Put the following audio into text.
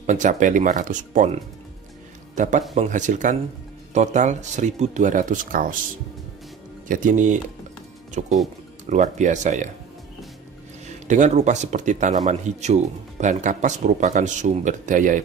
Mencapai 500 pon, dapat menghasilkan total 1.200 kaos. Jadi ini cukup luar biasa ya. Dengan rupa seperti tanaman hijau, bahan kapas merupakan sumber daya.